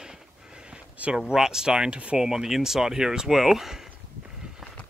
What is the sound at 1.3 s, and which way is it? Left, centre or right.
Speech, centre.